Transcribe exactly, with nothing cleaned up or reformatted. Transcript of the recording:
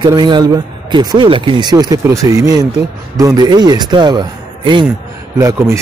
Carmen Alva, que fue la que inició este procedimiento, donde ella estaba en la comisión.